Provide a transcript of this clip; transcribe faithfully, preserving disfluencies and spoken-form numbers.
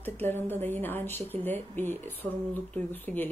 Yaptıklarında da yine aynı şekilde bir sorumluluk duygusu geliyor.